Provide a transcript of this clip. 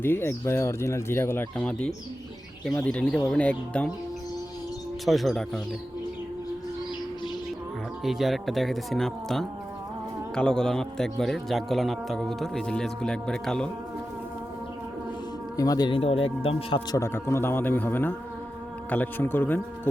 একবারে অরিজিনাল জিরা গলা একটা মাদি। এই মাদিটা নিতে পারবেন একদম 600 টাকা হলে। আর এই যে আরেকটা দেখাইতেছি নাপ্তা, কালো গলা নাপ্তা, একবারে জাগ গলা নাপ্তা কবুতর। এই যে লেজগুলো একবারে কালো। এই মাদিটা নিতে পারবে একদম 700 টাকা, কোনো দামাদামি হবে না। কালেকশন করবেন।